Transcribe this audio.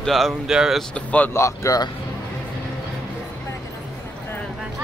Down there is the Foot Locker.